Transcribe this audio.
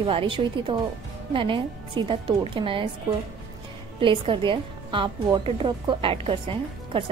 बारिश हुई थी तो मैंने सीधा तोड़ के मैंने इसको प्लेस कर दिया है। आप वाटर ड्रॉप को ऐड कर सकते।